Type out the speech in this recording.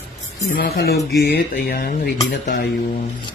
So, yung mga kalugit, ayan, ready na tayo.